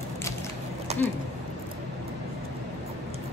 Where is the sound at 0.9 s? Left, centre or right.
Centre.